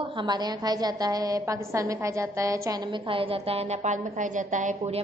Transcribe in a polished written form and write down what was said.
हमारे यहाँ खाया जाता है, पाकिस्तान में खाया जाता है, चाइना में खाया जाता है, नेपाल में खाया जाता है, कोरिया।